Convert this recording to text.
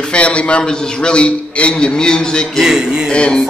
Family members is really in your music. Yeah. And